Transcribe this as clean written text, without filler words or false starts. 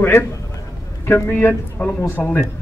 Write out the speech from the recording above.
كمية المصلين.